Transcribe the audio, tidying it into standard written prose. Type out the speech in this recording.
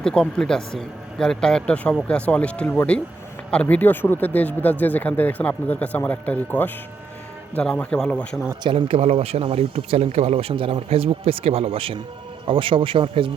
Complete আছে, গাড়ির টায়ারটা সব ওকে আছে, all steel body. আর ভিডিও শুরুতে দেশ বিদেশ যে যেখান থেকে দেখছেন, আপনাদের কাছে আমার একটা রিকোয়েস্ট, যারা আমাকে ভালোবাসেন, আমার চ্যানেলকে ভালোবাসেন, আমার ইউটিউব চ্যানেলকে ভালোবাসেন, যারা আমার ফেসবুক পেজকে ভালোবাসেন, অবশ্যই অবশ্যই আমার ফেসবুক।